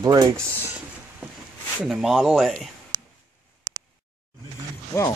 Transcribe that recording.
Brakes in the Model A. Well,